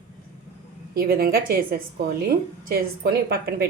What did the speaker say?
ఈ విధంగా చేసేసుకోవాలి. చేసేసుకొని పక్కన.